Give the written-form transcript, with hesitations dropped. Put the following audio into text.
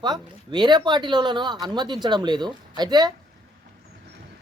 వేరే పార్టీలను అనుమతించడం లేదు. అయితే.